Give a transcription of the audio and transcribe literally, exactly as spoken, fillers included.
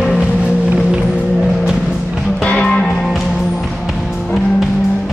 (no speech)